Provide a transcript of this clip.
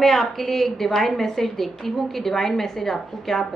मैं आपके लिए एक डिवाइन मैसेज देखती हूँ कि डिवाइन मैसेज आपको क्या।